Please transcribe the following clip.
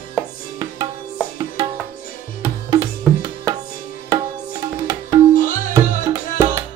Ayodhya.